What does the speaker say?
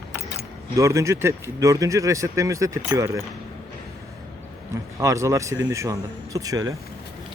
Dördüncü resetlememizde tepki verdi. Arızalar silindi şu anda. Tut şöyle.